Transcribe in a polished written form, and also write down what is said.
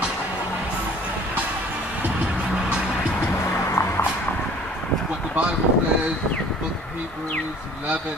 What the Bible says, the book of Hebrews 11.